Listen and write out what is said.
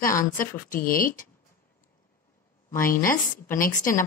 Answer 58 minus. இப்போ next என்ன?